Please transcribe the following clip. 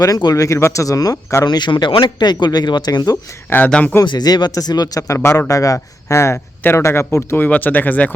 পারেন কোয়েল পাখির বাচ্চার জন্য, কারণ এই সময়টা অনেকটাই কোয়েল পাখির বাচ্চা কিন্তু দাম কমছে। যে বাচ্চা ছিল হচ্ছে আপনার 12 টাকা, হ্যাঁ 13 টাকা পড়তো, ওই বাচ্চা দেখা যায় এখন।